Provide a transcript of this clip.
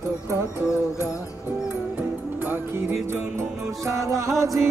কত গান, পাখির জন্য সারা।